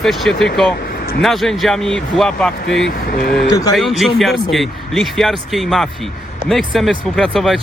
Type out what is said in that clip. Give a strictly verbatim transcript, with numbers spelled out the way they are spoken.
Jesteście tylko narzędziami w łapach tych, y, tej Tykającą lichwiarskiej, lichwiarskiej mafii. My chcemy współpracować.